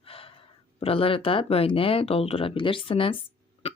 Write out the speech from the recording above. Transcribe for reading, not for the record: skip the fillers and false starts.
Buraları da böyle doldurabilirsiniz.